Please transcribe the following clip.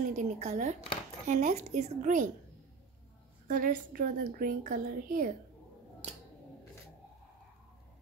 Need any color. And next is green. So let's draw the green color here.